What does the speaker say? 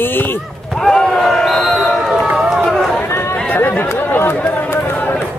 साला दिखला।